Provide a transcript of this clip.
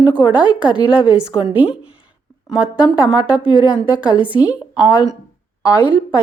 కూడా ఈ కర్రీలో వేసుకోండి. మొత్తం టమాటా ప్యూరీ అంతా కలిసి ఆయిల్.